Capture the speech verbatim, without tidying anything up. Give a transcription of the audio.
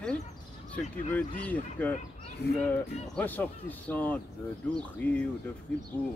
Ce qui veut dire que le ressortissant de Doury ou de Fribourg.